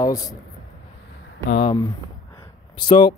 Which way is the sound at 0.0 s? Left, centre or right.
Centre.